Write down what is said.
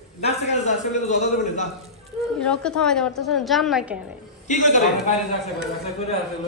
রক্ত থামাইতে পারতেছে না, যান না কেন? কি কইতারে? বাইরে যাচ্ছে করে।